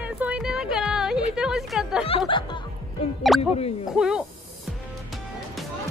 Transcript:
添い寝だから引いてほしかった。かっこよ。